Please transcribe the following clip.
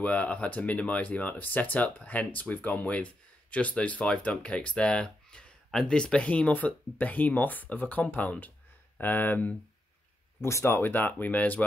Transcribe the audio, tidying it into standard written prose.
I've had to minimize the amount of setup, hence we've gone with just those 5 dump cakes there. And this behemoth of a compound. We'll start with that, we may as well.